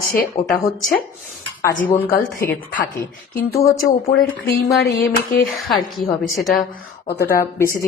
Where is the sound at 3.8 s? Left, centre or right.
Left.